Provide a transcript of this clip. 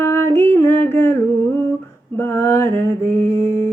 ನಗಲು ಬಾರದೆ.